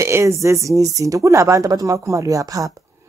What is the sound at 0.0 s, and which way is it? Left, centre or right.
Speech, right.